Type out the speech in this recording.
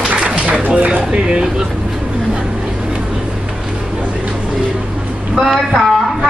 เบอร์2